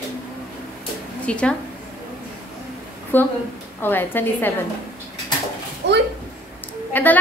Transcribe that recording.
Teacher? Phương? Okay, 27. Ui. And the